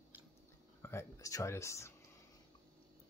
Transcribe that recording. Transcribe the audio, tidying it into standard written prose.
Alright, let's try this.